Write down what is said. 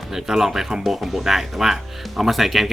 ก็ลองไป combo combo ได้ แต่ว่าเอามาใส่แกน